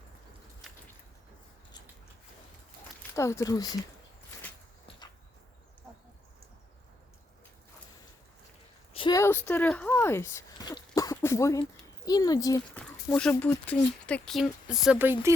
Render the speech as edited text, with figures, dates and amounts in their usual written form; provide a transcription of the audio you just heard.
Так, друзі. Чи я остерігаюсь? Бо він іноді може бути таким забайди.